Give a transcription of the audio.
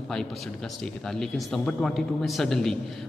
5% का स्टेक था। लेकिन सितंबर 22 में सडनली।